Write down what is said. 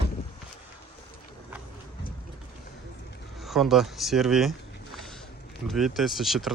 Honda CR-V 2013.